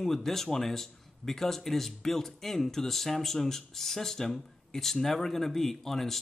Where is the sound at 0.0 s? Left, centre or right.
Centre.